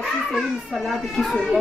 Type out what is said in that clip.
C'est une salade qui se mange.